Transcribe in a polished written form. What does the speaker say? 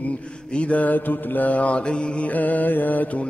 إذا تتلى عليه آياتنا.